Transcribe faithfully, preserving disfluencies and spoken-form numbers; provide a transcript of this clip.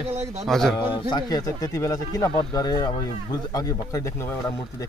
हजुर। शाक्य चाहिँ त्यति बेला चाहिँ किन वध गरे? अब यो अघि भर्खरै देख्नुभयो एउटा मूर्ति।